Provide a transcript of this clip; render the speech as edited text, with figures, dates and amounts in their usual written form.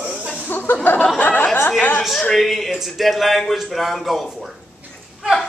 That's the industry. It's a dead language, but I'm going for it.